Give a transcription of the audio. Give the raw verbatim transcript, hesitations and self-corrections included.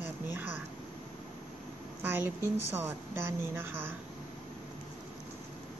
แบบนี้ค่ะ ปลายริบบิ้นสอดด้านนี้นะคะ